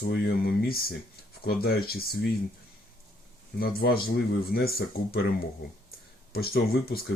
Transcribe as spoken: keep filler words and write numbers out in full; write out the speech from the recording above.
Своєму місці, вкладаючи свій надважливий внесок у перемогу. Почтовим випуском.